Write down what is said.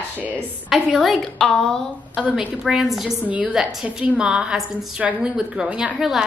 Lashes. I feel like all of the makeup brands just knew that Tiffany Ma has been struggling with growing out her lashes.